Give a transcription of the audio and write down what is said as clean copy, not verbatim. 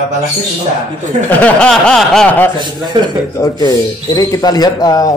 Apalagi susah. Gitu. Bisa dibilang seperti itu. Oke, ini kita lihat.